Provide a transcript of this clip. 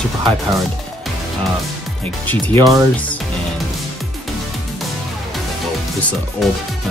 Super high powered like GTRs and well, this old.